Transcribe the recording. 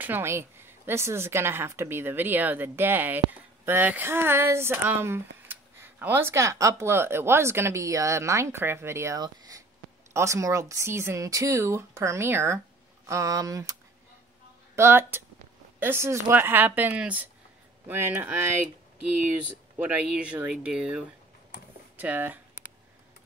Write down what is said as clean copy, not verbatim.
Unfortunately, this is gonna have to be the video of the day because, I was gonna upload, it was gonna be a Minecraft video, Awesome World Season 2 premiere, but this is what happens when I use what I usually do to